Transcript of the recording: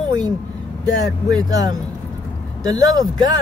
Knowing that with the love of God.